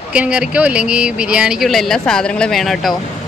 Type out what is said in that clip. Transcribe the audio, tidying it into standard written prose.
Chicken കറിക്കോ അല്ലെങ്കിൽ ബിരിയാണിക്കുള്ള എല്ലാ സാധനങ്ങളും വേണം കേട്ടോ.